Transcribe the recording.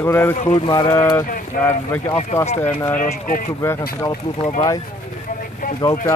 Wel redelijk goed, maar ja, een beetje aftasten en er was een kopgroep weg en zat alle ploegen wel bij. Ik hoop.